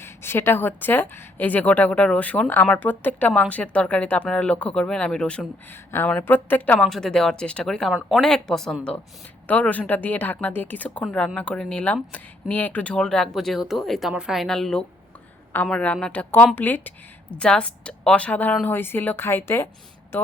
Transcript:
সেটা হচ্ছে এই যে গোটা গোটা রসুন। আমার প্রত্যেকটা মাংসের তরকারিতে আপনারা লক্ষ্য করবেন আমি রসুন মানে প্রত্যেকটা মাংসতে দেওয়ার চেষ্টা করি, কারণ আমার অনেক পছন্দ। তো রসুনটা দিয়ে ঢাকনা দিয়ে কিছুক্ষণ রান্না করে নিলাম, নিয়ে একটু ঝোল রাখবো যেহেতু। এই তো আমার ফাইনাল লুক, আমার রান্নাটা কমপ্লিট। জাস্ট অসাধারণ হয়েছিল খাইতে। তো।